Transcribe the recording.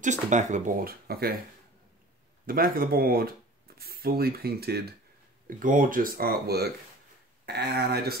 Just the back of the board, okay? The back of the board, fully painted, gorgeous artwork, and I just